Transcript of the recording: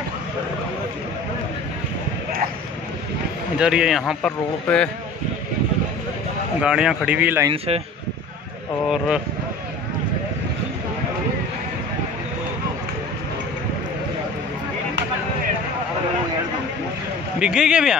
इधर ये यहाँ पर रोड पे गाड़ियाँ खड़ी हुई लाइन से, और बिक गई क्या भैया?